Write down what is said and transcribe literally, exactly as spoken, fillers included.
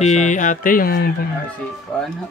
Si ate yung Ah, si Kuan.